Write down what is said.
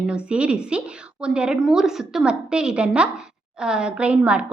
ಸೇರಿಸಿ ಒಂದೆರಡು ಮೂರು ಸುತ್ತು ಮತ್ತೆ ಇದನ್ನು ಗ್ರೈಂಡ್ ಮಾಡ್ಕೊಂಡು.